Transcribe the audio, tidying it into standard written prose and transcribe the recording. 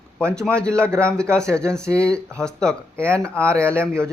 પંચમહાલ જિલ્લા ગ્રામ વિકાસ એજન્સી હસ્તક એનઆરએલએમ યોજના.